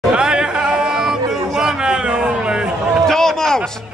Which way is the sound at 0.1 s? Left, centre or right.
Centre.